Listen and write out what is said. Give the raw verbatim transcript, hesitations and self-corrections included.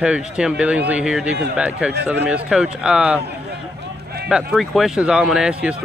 Coach Tim Billingsley here, defensive back coach, Southern Miss. Coach, uh, about three questions. All I'm going to ask you is.